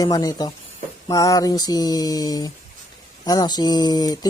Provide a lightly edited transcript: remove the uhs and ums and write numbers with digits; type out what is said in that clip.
Nito. Maaaring si